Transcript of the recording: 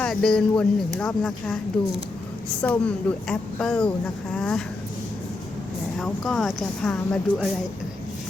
เดินวนหนึ่งรอบนะคะ ดูส้มดูแอปเปิลนะคะ แล้วก็จะพามาดูอะไรเอ่ย